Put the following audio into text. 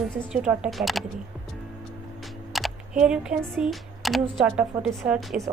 Uses your data category. Here you can see use data for research is